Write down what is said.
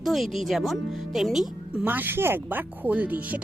দিই যেমন, তেমনি মাসে একবার খোল দিই। সেটা।